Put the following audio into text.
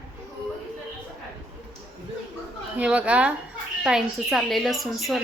हे बघा, ताईंचं चाललंय लसूण सोल.